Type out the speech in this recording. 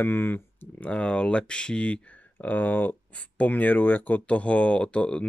Lepší v poměru jako toho,